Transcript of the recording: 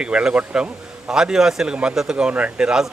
వెళ్ళగొట్టడం, ఆదివాసీలకు మద్దతుగా ఉన్నటువంటి రాజకీయ.